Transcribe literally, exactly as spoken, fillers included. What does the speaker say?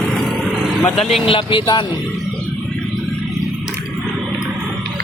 Madaling lapitan.